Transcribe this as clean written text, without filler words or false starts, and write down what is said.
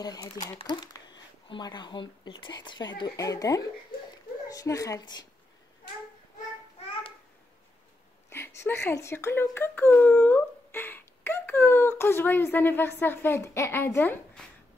هادي هكا، هما راهم لتحت فهد وادم. شنو خالتي؟ شنو خالتي؟ قولوا coucou coucou، قول joyeux anniversaire فهد et آدم.